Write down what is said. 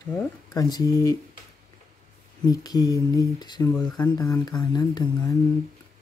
Kanji Migi ini disimbolkan tangan kanan dengan.